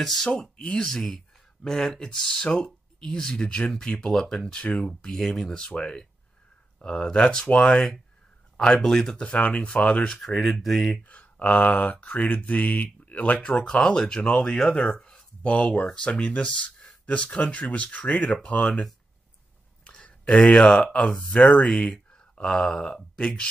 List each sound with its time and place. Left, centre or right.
0.0 s speech: centre
5.6 s speech: centre
7.7 s speech: centre
9.2 s speech: left
10.2 s speech: centre
11.1 s speech: left
14.9 s a sound: centre
15.4 s speech: left
19.8 s a sound: centre
20.1 s speech: left
21.9 s speech: centre